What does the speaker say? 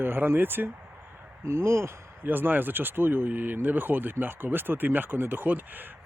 Границі. Ну, я знаю, зачастую і не виходить м'яко виставити, і м'яко не доходить.